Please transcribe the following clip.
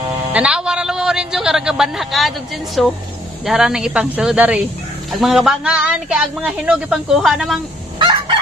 Tanawa ra lang ninyo karang kabanha ka og sinso. Dara nang ipang dari. Ag mga bangaan kay ag mga hinog ipangkuha namang.